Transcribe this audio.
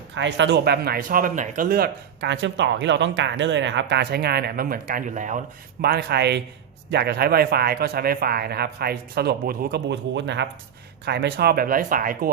ใครสะดวกแบบไหนชอบแบบไหนก็เลือกการเชื่อมต่อที่เราต้องการได้เลยนะครับ การใช้งานเนี่ยมันเหมือนกันอยู่แล้ว บ้านใครอยากจะใช้ Wi-Fi ก็ใช้ Wi-Fi นะครับ ใครสะดวกบลูทูธก็บลูทูธนะครับ ใครไม่ชอบแบบไร้สายกลัว